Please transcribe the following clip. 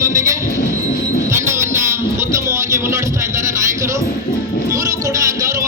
ತಂಡವನ್ನ ಉತ್ತಮವಾಗಿ ಮುನ್ನಡೆಸ್ತಾ ಇದ್ದಾರೆ ನಾಯಕರು. ಇವರು ಕೂಡ ಗೌರವ.